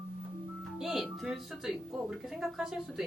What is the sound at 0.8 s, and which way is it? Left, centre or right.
A woman's voice, centre.